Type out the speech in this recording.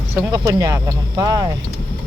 สมกับเพิ่นอยากแล้วค่ะไป